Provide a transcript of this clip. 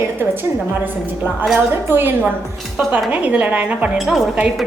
எடுத்து வச்சு இந்த மாதிரி செஞ்சுக்கலாம். அதாவது 2 in 1. இப்போ பாருங்கள், இதில் நான் என்ன பண்ணியிருக்கேன், ஒரு கைப்பிடி.